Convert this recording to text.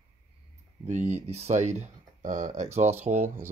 The side exhaust hole is